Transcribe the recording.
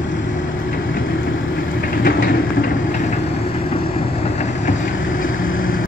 (no speech)